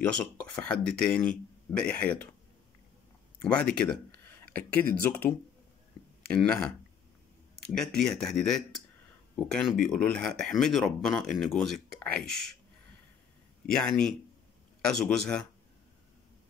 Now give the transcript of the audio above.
يثق في حد تاني باقي حياته. وبعد كده أكدت زوجته إنها جات ليها تهديدات، وكانوا بيقولوا لها احمدي ربنا إن جوزك عايش. يعني أذوا جوزها.